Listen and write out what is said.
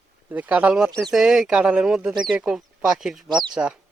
কাঁঠাল মারতেছে, এই কাঁঠালের মধ্যে থেকে পাখির বাচ্চা।